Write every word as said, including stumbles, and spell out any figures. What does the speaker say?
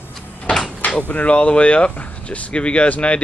Open it all the way up, just to give you guys an idea.